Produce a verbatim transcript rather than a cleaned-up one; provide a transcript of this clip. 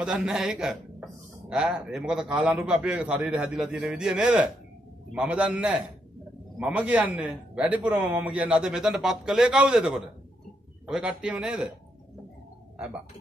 දන්නේ නැහැ ඒක. ඈ ඒ මොකද කාලානුරූප අපේ ශරීරය හැදිලා තියෙන විදිය නේද? මම දන්නේ නැහැ. මම කියන්නේ වැඩිපුරම මම කියන්නේ අද මෙතනට පත් කළේ කවුද එතකොට? ඔය කට්ටියම නේද? ඈ බා.